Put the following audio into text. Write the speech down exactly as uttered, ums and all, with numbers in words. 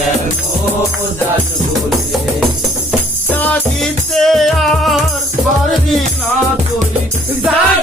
কেন যাস ভুলে? জাগিতে আর পারবি না তুই।